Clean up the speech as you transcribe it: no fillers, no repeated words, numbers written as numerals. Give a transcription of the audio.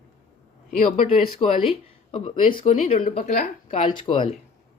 ఈ ఒబ్బట్టు వేసుకోవాలి. వేసుకొని రెండు పక్కల కాల్చుకోవాలి.